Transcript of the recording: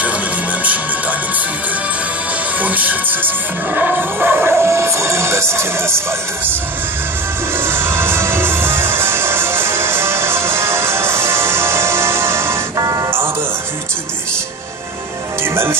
Schirme die Menschen mit deinen Flügeln und schütze sie vor den Bestien des Waldes. Aber hüte dich. Die Menschen.